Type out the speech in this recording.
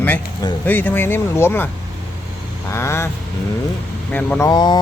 ไหม เออ เฮ้ยทำไมอันนี้มันหลวมล่ะ แมนบอนอ